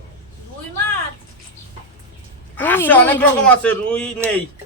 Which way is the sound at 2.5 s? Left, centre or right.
Centre.